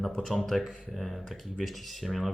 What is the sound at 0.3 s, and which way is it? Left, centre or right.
Speech, centre.